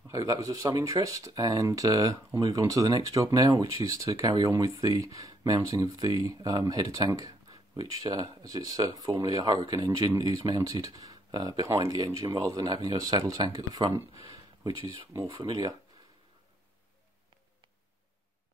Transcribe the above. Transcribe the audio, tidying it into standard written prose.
I hope that was of some interest, and I'll move on to the next job now, which is to carry on with the mounting of the header tank, which, as it's formerly a Hurricane engine, is mounted behind the engine rather than having a saddle tank at the front, which is more familiar.